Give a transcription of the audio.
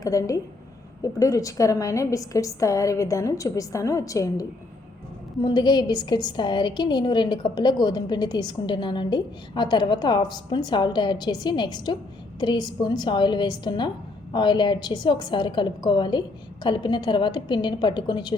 కదండి. ఇప్పుడు రుచికరమైన బిస్కెట్స్ తయారీ విధానం చూపిస్తాను, వచ్చేయండి. ముందుగా ఈ బిస్కెట్స్ తయారీకి నేను 2 కప్పుల గోధుమ పిండి తీసుకుంటున్నానండి. ఆ తర్వాత half spoon salt add చేసి next 3 spoons oil వేస్తున్నా. ఆయిల్ యాడ్ చేసి ఒకసారి కలుపుకోవాలి. కలిపిన తర్వాత పిండిని పట్టుకొని.